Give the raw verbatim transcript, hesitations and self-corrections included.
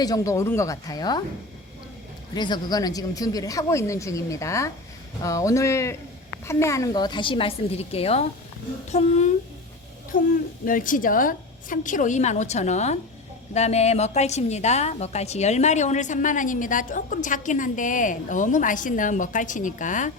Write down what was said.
정도 오른 것 같아요. 그래서 그거는 지금 준비를 하고 있는 중입니다. 어, 오늘 판매하는 거 다시 말씀드릴게요. 통, 통 멸치젓 삼 킬로그램 이만 오천 원. 그 다음에 먹갈치입니다. 먹갈치 열 마리 오늘 삼만 원입니다. 조금 작긴 한데 너무 맛있는 먹갈치니까.